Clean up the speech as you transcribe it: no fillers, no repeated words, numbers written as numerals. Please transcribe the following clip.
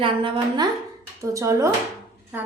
রান্না বান্না, তো চলো।